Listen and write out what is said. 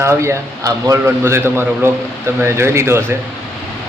આવ્યા. આ mall road બધો તમારો બ્લોગ તમે જોઈ લીધો હશે.